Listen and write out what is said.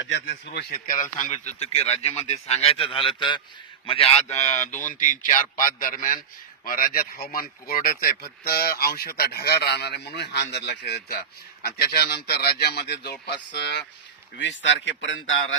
राज्यातल्या सर्व शेतकऱ्याला सांगू इच्छितो की राज्यामध्ये सांगायचं झालं तर म्हणजे आज 2, 3, 4, 5 दरम्यान राज्यात हवामान कोरडंच आहे, फक्त अंशतः ढगाळ राहणार आहे, म्हणून हा अंदाज लक्षात घ्यायचा. आणि त्याच्यानंतर राज्यामध्ये जवळपास 20 तारखेपर्यंत.